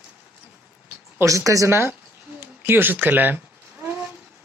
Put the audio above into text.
ওষুধ খাইছো না? কি ওষুধ খেলে?